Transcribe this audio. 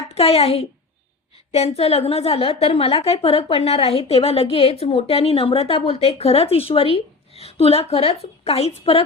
काय आहे? त्यांचं लग्न झालं तर मला काय फरक पडणार आहे? तेव्हा लगेच मोठ्यानी नम्रता बोलते, खरंच ईश्वरी, तुला खरंच काहीच फरक